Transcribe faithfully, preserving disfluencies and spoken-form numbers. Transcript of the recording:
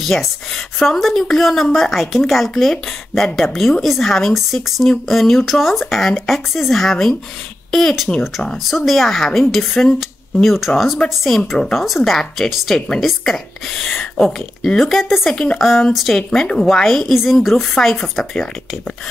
Yes. From the nucleon number, I can calculate that W is having six nu- uh, neutrons and X is having eight neutrons. So they are having different neutrons but same protons. So that statement is correct. Okay, look at the second um, statement. Y is in group five of the periodic table.